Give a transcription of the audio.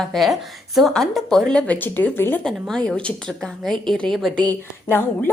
So அந்த பொருளை வச்சுட்டு வில்லத்தனமாக யோசிச்சுட்டு இருக்காங்க ரேவதி. நான் உள்ள